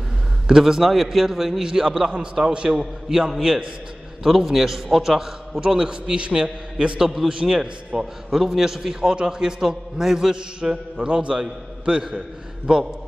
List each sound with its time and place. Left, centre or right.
0.5 s a man's voice: centre
0.8 s a man's voice: centre; by 2.8 s right
2.8 s a man's voice: centre
7.0 s a man's voice: centre
8.3 s a man's voice: centre